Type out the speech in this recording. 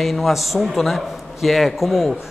Aí no assunto, né, que é como